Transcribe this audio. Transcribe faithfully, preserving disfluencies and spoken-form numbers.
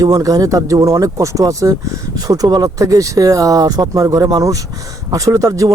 জীবন কাহিনী, তার জীবনে অনেক কষ্ট আছে। ছোটোবেলার থেকে সে সৎমায়ের ঘরে মানুষ। আসলে তার জীবন।